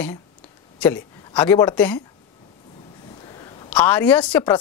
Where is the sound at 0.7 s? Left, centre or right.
Centre.